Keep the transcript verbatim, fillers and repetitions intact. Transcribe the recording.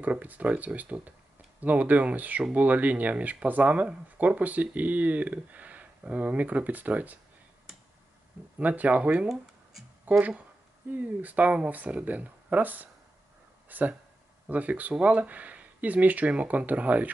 Мікропідстройці ось тут. Знову дивимося, щоб була лінія між пазами в корпусі і в мікропідстройці. Натягуємо кожух і ставимо всередину. Раз. Все. Зафіксували. І зміщуємо контргаючку.